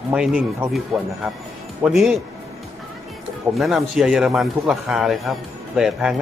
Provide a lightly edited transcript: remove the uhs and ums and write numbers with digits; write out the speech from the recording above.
ไม่นิ่งเท่าที่ควรนะครับ วันนี้ ผมแนะนำเชียร์เยอรมันทุกราคาเลยครับเรทแพง